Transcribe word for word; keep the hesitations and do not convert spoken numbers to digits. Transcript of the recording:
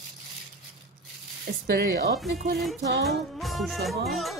اسپری آب می‌کنیم تا خوشه ها.